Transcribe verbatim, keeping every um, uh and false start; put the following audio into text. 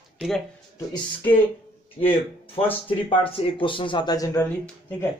ठीक है। तो इसके ये first three part से एक क्वेश्चन आता है जनरली, ठीक है।